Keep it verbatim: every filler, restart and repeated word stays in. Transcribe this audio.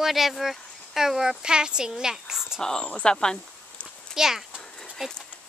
Whatever or we're passing next. Oh, was that fun? Yeah. It